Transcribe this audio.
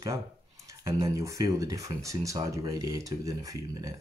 Go. And then you'll feel the difference inside your radiator within a few minutes.